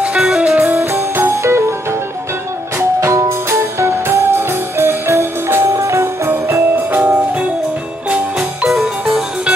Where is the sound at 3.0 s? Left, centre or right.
Right.